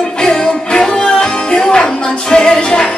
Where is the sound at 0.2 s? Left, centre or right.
Centre.